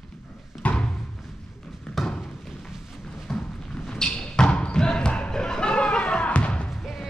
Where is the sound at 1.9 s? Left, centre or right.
Centre.